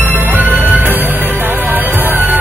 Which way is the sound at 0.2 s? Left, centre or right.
Right.